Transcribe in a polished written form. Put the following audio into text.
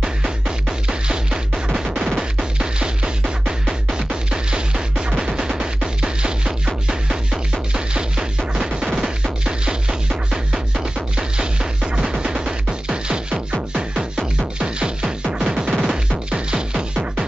(no speech)